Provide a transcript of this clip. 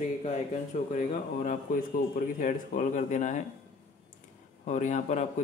का icon show करेगा और आपको इसको ऊपर की साइड स्क्रॉल कर देना है और यहाँ पर आपको।